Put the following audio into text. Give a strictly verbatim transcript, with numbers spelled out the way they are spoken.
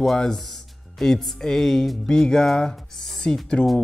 Was it's a bigger see-through.